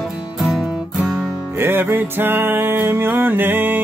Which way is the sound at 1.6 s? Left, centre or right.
Right.